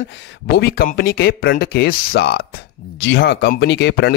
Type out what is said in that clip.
वो भी कंपनी के प्रिंट के साथ। जी हां, कंपनी के प्रिंट।